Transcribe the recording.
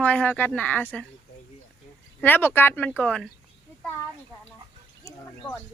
หอยหอยกัดหนาซะ แล้วบอกกัดมันก่อน ในตานี่กะนะกินมันก่อน.